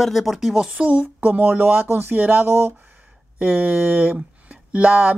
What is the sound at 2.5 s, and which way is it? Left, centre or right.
Speech, right.